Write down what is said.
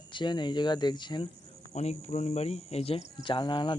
এই জায়গা দেখছেন অনেক পুরনো বাড়ি। এই যে জানালা।